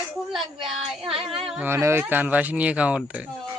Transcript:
খুব লাগবে, আয় আয় আয়। মানে ওই কান বাসি নিয়ে কামড় দেয়।